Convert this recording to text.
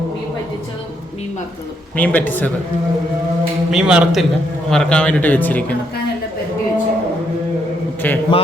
മീൻ പറ്റിച്ചതും മീൻ വറുത്തതും. മീൻ പറ്റിച്ചത്, മീൻ വറുത്തില്ല, വറക്കാൻ വേണ്ടിയിട്ട് വെച്ചിരിക്കുന്നു. വറക്കാനെല്ലാം പെരട്ടി വെച്ചു. ഓക്കെ.